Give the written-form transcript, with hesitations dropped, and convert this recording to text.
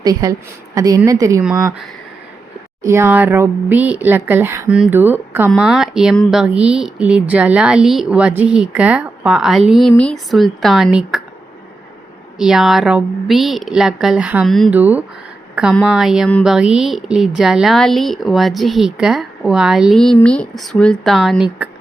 வார்த்தைகள். அது என்ன தெரியுமா? யா ரப்பி லக்கல் ஹம்து கமா எம்பகி லி ஜலாலி வஜ்ஹிக வ அலீமி சுல்தானிக். யா ரப்பி லக்கல் ஹம்து கமா எம்பகி லி ஜலாலி வஜ்ஹிக வ அலீமி சுல்தானிக்.